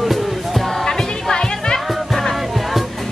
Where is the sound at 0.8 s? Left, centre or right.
Centre.